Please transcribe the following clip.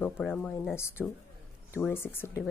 পৰা -2, 2ৰে 6ক ডিভাইড।